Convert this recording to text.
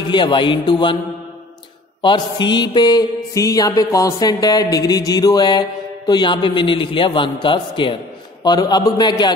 लिख लिया y into 1, और c पे, c यहाँ पे कांस्टेंट है, डिग्री 0 है, तो यहाँ पे मैंने लिख लिया 1 का स्क्वायर। और अब मैं क्या